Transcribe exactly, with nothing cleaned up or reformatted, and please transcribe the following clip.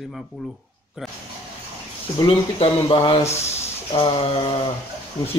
lima puluh gram. Sebelum kita membahas uh, fungsi